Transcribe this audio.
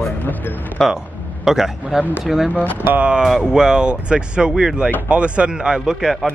That's good. Oh, okay. What happened to your Lambo? Well, it's so weird. All of a sudden I look at